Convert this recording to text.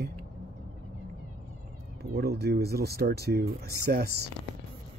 But what it'll do is it'll start to assess.